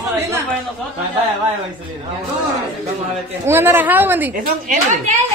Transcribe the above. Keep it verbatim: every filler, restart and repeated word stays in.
Vaya, vaya, vaya, Vamos a ver qué. Un anaranjado, Wendy. Es un M.